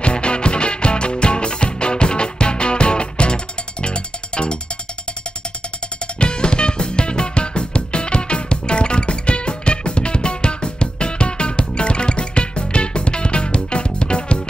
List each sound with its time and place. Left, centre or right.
0.0 s music: left
6.1 s music: left